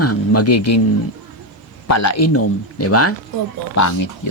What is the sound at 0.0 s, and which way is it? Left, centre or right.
Speech, left.